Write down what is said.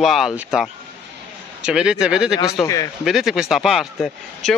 Alta. Cioè, vedete questa parte? C'è.